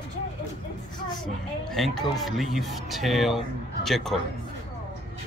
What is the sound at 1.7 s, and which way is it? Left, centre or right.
Speech, centre.